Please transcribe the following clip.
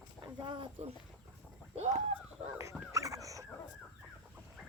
জ্বালাতন।